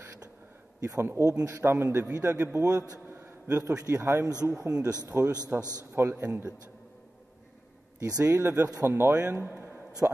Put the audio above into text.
Die von oben stammende Wiedergeburt wird durch die Heimsuchung des Trösters vollendet. Die Seele wird von neuem zu